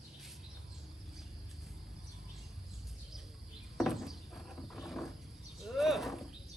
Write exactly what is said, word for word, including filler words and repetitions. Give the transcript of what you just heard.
เออ